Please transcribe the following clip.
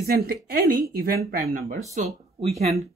Isn't any even prime number, so we can